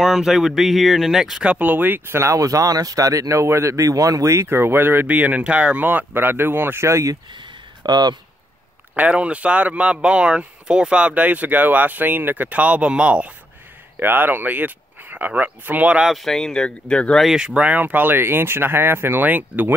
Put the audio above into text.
Worms, they would be here in the next couple of weeks, and I was honest. I didn't know whether it'd be 1 week or whether it'd be an entire month, but I do want to show you. Out on the side of my barn 4 or 5 days ago, I seen the Catawba moth. Yeah, I don't know. It's from what I've seen, they're grayish brown, probably an inch and a half in length.